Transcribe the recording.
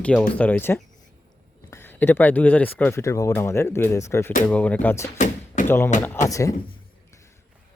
কী অবস্থা রয়েছে। এটা প্রায় 2000 স্কোয়ার ফিটের ভবন আমাদের, 2000 স্কোয়ার ফিটের ভবনের কাজ চলমান আছে।